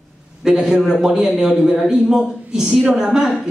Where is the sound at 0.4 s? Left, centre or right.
Centre.